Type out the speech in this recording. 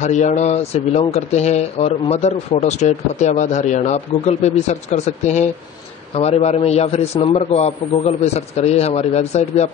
हरियाणा से बिलोंग करते हैं और मदर फोटोस्टेट फतेहाबाद हरियाणा। आप गूगल पे भी सर्च कर सकते हैं हमारे बारे में, या फिर इस नंबर को आप गूगल पे सर्च करिए, हमारी वेबसाइट भी आप।